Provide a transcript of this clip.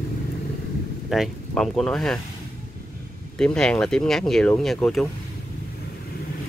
Đây, bông của nó ha. Tím than là tím ngắt gì luôn nha cô chú.